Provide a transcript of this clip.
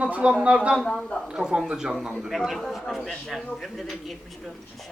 Anlatılanlardan kafamda canlandırıyorum. Ben 75 ben demek 74.